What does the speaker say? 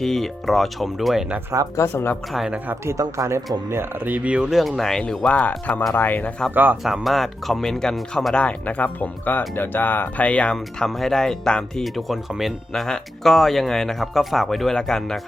ที่รอชมด้วยนะครับ ก็สำหรับใครนะครับที่ต้องการให้ผมเนี่ยรีวิวเรื่องไหนหรือว่าทำอะไรนะครับ ก็สามารถคอมเมนต์กันเข้ามาได้นะครับ ผมก็เดี๋ยวจะพยายามทำให้ได้ตามที่ทุกคนคอมเมนต์นะฮะก็ยังไงนะครับก็ฝากไว้ด้วยละกันนะ